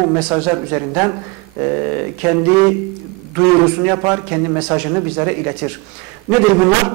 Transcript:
Mesajlar üzerinden kendi duyurusunu yapar, kendi mesajını bizlere iletir. Nedir bunlar?